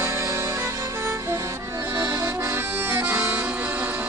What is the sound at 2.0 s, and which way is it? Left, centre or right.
Accordion, right.